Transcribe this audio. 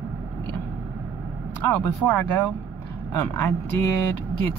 Yeah. Oh, before I go, I did get